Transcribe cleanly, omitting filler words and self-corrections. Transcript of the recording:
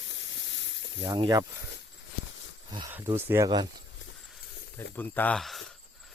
ยังยับ ดูเสียก่อน เป็นบุญตา